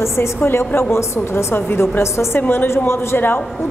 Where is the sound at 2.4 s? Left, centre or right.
Left.